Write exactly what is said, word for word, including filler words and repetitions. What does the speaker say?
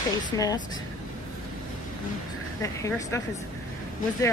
Face masks. That hair stuff is was there.